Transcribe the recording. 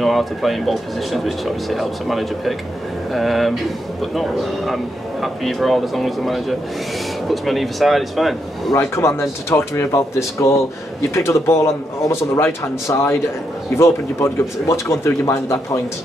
Know how to play in both positions, which obviously helps a manager pick. But no, I'm happy either all as long as the manager puts me on either side, it's fine. Right, come on then to talk to me about this goal. You picked up the ball on almost on the right hand side. You've opened your body up. What's going through your mind at that point?